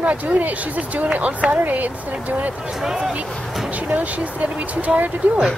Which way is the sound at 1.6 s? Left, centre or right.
Right.